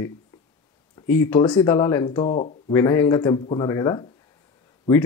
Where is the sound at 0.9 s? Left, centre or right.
Centre.